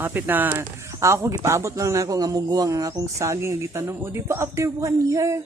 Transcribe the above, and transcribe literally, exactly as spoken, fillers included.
Hapit na ako gipaabot lang nako nga muguwang ang akong saging nga gitanom. O di ba after one year?